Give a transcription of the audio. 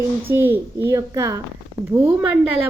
ఈ యొక్క భూమండల.